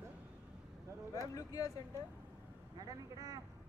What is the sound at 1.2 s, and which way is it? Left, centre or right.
Speech, left.